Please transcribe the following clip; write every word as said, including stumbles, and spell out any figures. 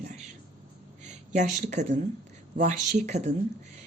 Yaşlı kadın, vahşi kadın.